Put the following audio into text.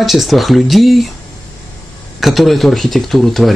Качествах людей, которые эту архитектуру творят.